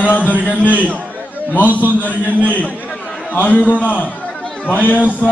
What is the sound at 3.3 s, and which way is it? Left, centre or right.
A man's voice, left.